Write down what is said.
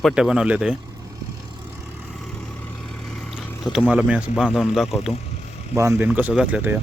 पट्ट्या बनवल्या ते. तर तुम्हाला मी असं बांधवून दाखवतो, बांध बिन कसं घातलं ते.